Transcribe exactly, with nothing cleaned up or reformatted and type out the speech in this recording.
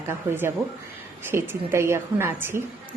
একা হয়ে যাব, সেই চিন্তাই এখন আছি।